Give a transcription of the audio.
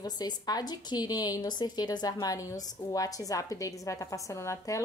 Vocês adquirem aí no Cerqueiras Armarinhos, o WhatsApp deles vai estar passando na tela.